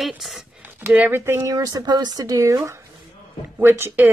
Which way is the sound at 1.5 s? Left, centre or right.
Right.